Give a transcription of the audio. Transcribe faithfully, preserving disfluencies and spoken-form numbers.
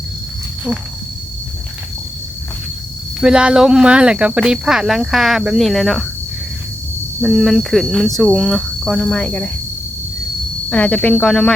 โอ้ เวลาลมมาแล้วก็พอดีผาดหลังคาแบบนี้แหละเนาะ มันมันขึ้นมันสูงเนาะกอหน่อไม้ก็ได้ มันอาจจะเป็นกอหน่อไม้